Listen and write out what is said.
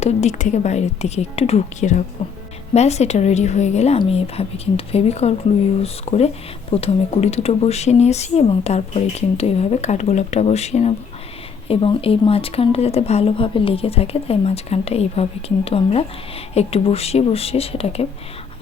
দিক থেকে বাইরের দিকে একটু ঢুকিয়ে রাখবো। ব্যাস, এটা রেডি হয়ে গেলে আমি এভাবে কিন্তু ফেভিকল গ্লু ইউজ করে প্রথমে কুড়ি দুটো বসিয়ে নিয়েছি এবং তারপরে কিন্তু এভাবে কাঠগোলাপটা বসিয়ে নেব। এবং এই মাঝখানটা যাতে ভালোভাবে লেগে থাকে তাই মাঝখানটা এইভাবে কিন্তু আমরা একটু বসিয়ে বসিয়ে সেটাকে।